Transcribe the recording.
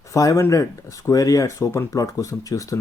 500 square yards open plot కోసం చూస్తున్న.